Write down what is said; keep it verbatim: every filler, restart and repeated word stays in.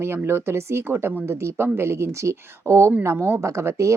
సమయంలో తులసీకోట ముందు దీపం వెలిగించి ఓం నమో భగవతే.